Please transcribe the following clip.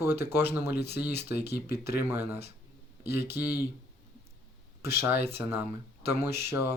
Кожному ліцеїсту, який підтримує нас, який пишається нами, тому що.